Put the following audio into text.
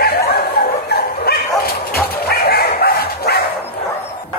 (no speech)